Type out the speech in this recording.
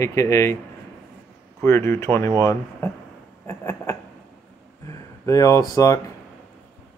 Aka Queer Dude 21. They all suck.